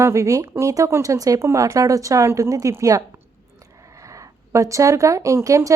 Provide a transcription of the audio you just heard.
వివి, నీతో కొంచెం సేపు మాట్లాడొచ్చా అంటుంది దివ్య. వచ్చారుగా, ఇంకేం.